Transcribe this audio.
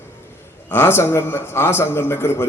ആ സംഘടനയ്ക്കൊരു.